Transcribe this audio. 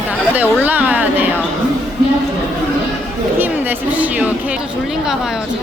네, 올라가야 돼요. 힘내십시오. 또 졸린가 봐요.